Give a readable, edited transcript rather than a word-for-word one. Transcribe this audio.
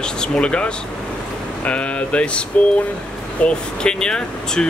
The smaller guys. They spawn off Kenya to